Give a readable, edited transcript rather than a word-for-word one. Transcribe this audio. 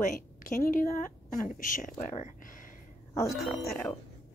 Wait, can you do that? I don't give a shit, whatever. I'll just crop that out.